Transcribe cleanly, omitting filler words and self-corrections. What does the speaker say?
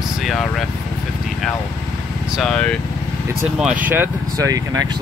CRF450L. So it's in my shed, so you can actually